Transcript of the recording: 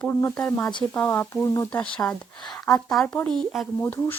পূর্ণতার মাঝে পাওয়া পূর্ণতার স্বাদ। আর তারপরেই এক মধুর।